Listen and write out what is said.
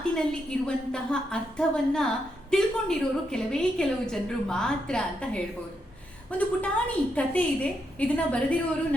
ಮಾತಿನಲ್ಲಿ ಇರುವಂತಹ ಅರ್ಥವನ್ನ ತಿಳ್ಕೊಂಡಿರೋರು ಕೆಲವೇ ಕೆಲವು ಜನರು ಮಾತ್ರ ಅಂತ ಹೇಳ್ಬೋದು. ಒಂದು ಪುಟಾಣಿ ಕತೆ ಇದೆ. ಇದನ್ನ ಬರೆದಿರೋರು.